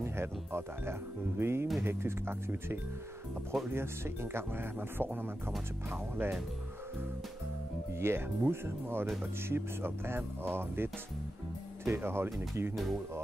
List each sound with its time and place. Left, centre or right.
0.0 s speech: right
8.0 s speech: right